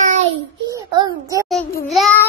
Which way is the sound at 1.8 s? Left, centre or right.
Centre.